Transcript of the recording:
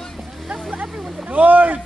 That's what everyone did. 9!